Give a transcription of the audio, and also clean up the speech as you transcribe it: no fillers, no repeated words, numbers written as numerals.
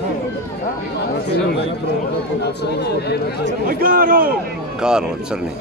Karlo Crni.